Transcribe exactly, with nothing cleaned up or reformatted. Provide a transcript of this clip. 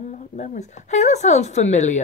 Unlock memories. Hey, that sounds familiar.